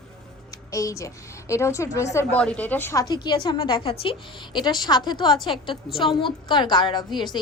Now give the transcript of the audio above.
এই যে এটা হচ্ছে ড্রেসের বডিটা। এটার সাথে কি আছে আমরা দেখাচ্ছি। এটার সাথে তো আছে একটা চমৎকার গারারা ভিউয়ার্স।